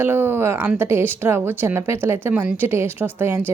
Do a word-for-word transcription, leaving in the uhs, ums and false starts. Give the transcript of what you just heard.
అంత టేస్ట్ రావు, చిన్న పీతలు అయితే మంచి టేస్ట్ వస్తాయి అని.